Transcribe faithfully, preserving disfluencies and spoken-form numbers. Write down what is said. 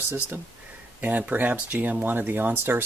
system, and perhaps G M wanted the OnStar